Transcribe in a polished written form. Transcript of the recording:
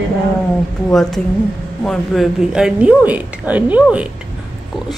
Oh, poor thing, my baby. I knew it. I knew it.